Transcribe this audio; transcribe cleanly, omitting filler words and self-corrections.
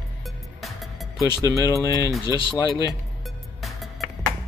Push the middle in just slightly.